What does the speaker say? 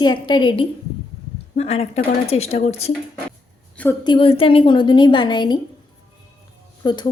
একটা রেডি, আর একটা করার চেষ্টা করছি। সত্যি বলতে আমি কোনোদিনই বানাইনি, প্রথম।